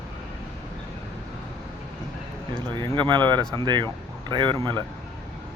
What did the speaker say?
இதில் எங்கள் மேலே வேறு சந்தேகம், டிரைவர் மேலே.